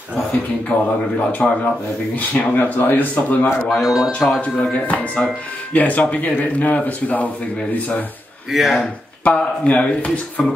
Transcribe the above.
I'm thinking, God, I'm going to be like driving up there thinking, you know, I'm going to have to like either stop the motorway or like charge it when I get there. So yeah, so I've been getting a bit nervous with the whole thing really. So yeah. But you know, if it's from a